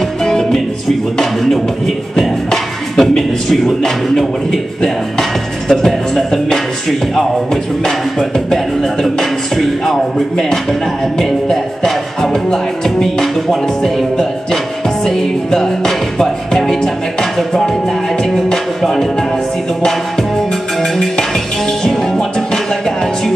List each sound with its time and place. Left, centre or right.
0.2 s music: centre
2.1 s speech: centre
5.7 s music: centre